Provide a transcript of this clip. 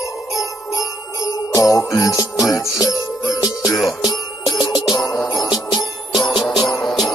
RH Beats. Yeah.